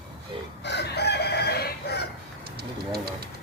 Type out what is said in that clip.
บ่เป็นหยังดอก